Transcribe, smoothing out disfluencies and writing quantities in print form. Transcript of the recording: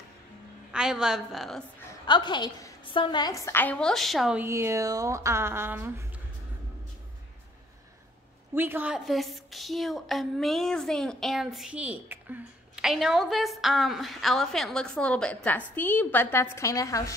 I love those. Okay, so next I will show you, we got this cute, amazing antique. I know this elephant looks a little bit dusty, but that's kind of how